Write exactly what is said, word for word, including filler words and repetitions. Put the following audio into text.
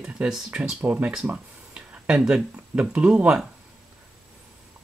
That's transport maxima. And the, the blue one.